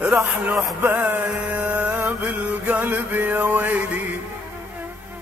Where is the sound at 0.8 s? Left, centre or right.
Right.